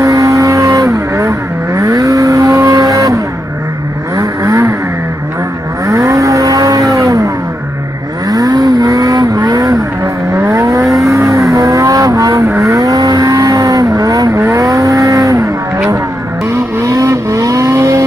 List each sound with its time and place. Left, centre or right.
0.0 s vehicle: right
4.2 s vehicle: right
5.9 s vehicle: right
8.3 s vehicle: right